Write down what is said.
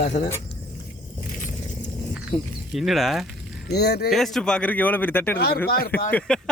என்னடா டேஸ்ட் பார்க்கறதுக்கு எவ்வளோ பெரிய தட்டு எடுத்துருக்கு. பாரு.